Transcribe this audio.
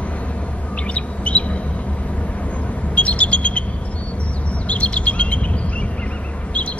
(no speech)